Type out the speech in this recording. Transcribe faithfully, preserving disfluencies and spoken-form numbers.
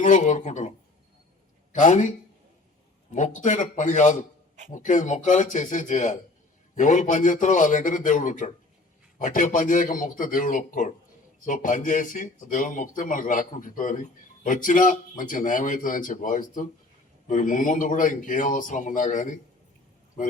కూడా కోరుకుంటున్నాం. కానీ మొక్కుతైన పని కాదు, మొక్కేది మొక్కాలి, చేసేది చేయాలి. ఎవరు పని చేస్తారో వాళ్ళ వెంటనే దేవుడు ఉంటాడు. పట్టే పని చేయక మొక్కితే దేవుడు ఒప్పుకోడు. సో పని చేసి దేవుడు మొక్కితే మనకు రాకుండా ఉంటుందని, వచ్చినా మంచి న్యాయం అవుతుందని చెప్పి భావిస్తూ, మరి మున్ముందు కూడా ఇంకేం అవసరం ఉన్నా కానీ మరి.